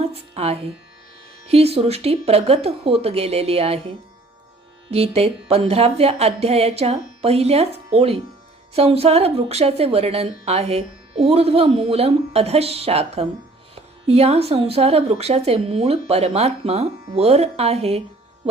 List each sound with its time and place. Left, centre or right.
0.0 s music: right
1.5 s speech: right